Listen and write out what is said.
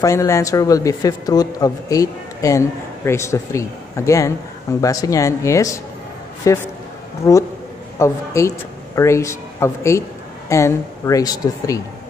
Final answer will be fifth root of 8n raised to 3. Again, ang basa niyan is fifth root of 8 raised of 8n raised to 3.